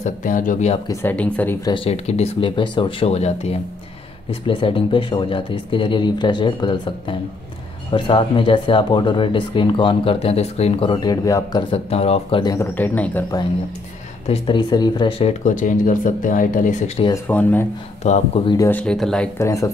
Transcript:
सकते हैं और जो भी आपकी सेटिंग्स है रिफ्रेश रेट की डिस्प्ले पे शो हो जाती है, डिस्प्ले सेटिंग पे शो हो जाती है। इसके ज़रिए रिफ्रेश रेट बदल सकते हैं। और साथ में जैसे आप auto rotate screen को ऑन करते हैं तो स्क्रीन को रोटेट भी आप कर सकते हैं और ऑफ कर दें तो रोटेट नहीं कर पाएंगे। तो इस तरीके से रिफ्रेश रेट को चेंज कर सकते हैं itel A60s phone में। तो आपको वीडियो अच्छी लगी तो लाइक करें, सब्सक्राइब।